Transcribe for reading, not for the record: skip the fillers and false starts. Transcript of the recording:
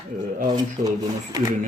Almış olduğunuz ürünün.